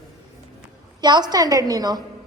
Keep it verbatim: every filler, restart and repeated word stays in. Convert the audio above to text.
ಯಾವ ಸ್ಟ್ಯಾಂಡರ್ಡ್ ನೀನು?